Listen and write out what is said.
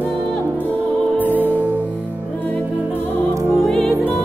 Like a love.